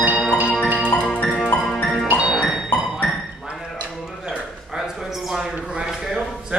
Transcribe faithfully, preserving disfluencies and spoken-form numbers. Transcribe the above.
Line that up a little bit better. All right, let's go ahead and move on to your chromatic scale.